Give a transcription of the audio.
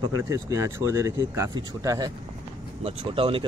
पकड़े थे, इसको यहाँ छोड़ दे रखिए, काफ़ी छोटा है, मगर छोटा होने के।